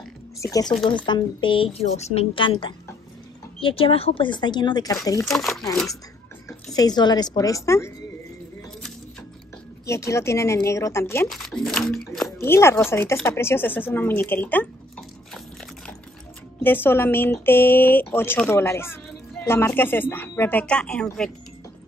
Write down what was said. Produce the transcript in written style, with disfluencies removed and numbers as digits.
Así que esos dos están bellos, me encantan. Y aquí abajo pues está lleno de carteritas. Vean esta. $6 por esta. Y aquí lo tienen en negro también. Y la rosadita está preciosa. Esta es una muñequerita de solamente $8. La marca es esta, Rebecca and Rick.